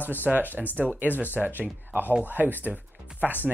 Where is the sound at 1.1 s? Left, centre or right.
Left.